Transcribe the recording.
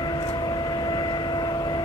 (no speech)